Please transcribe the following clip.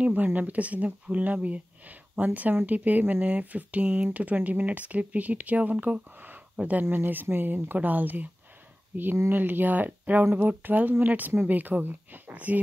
नहीं भरना because इसने फूलना भी है। 170 पे मैंने 15 to 20 minutes के लिए प्री हीट किया ओवन को और then मैंने इसमें इनको डाल दिया। इन्होंने लिया around about 12 minutes में बेक हो गई।